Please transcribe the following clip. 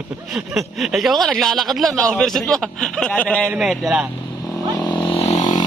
Ikaw nga, naglalakad lang, na-overshoot pa. Kaya dala helmet, dala.